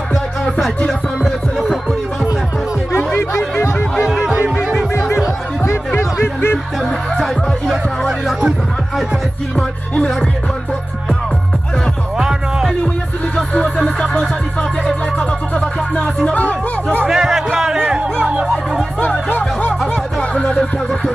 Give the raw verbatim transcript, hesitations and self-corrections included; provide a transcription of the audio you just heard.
Like outside, killer from birds, and the fuck with the boss like Beep, beep, beep, beep, beep, beep, beep, beep, beep, beep, beep, beep, beep, beep. Drive by in a car, in a cruiser, man. I try skill man, him in a great one, but Anyway, you see me just know, say me stop gunshot this off your head like a back cover cap now, see no. Just After that, none of them can go to.